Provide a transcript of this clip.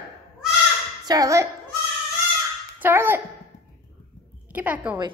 Charlotte. Charlotte. Get back over.